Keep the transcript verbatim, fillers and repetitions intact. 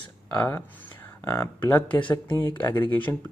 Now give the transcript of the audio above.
a plug कह सकते हैं, एक एग्रीगेशन।